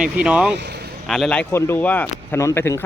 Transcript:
พี่น้องหลายๆคนดูว่าถนนไปถึง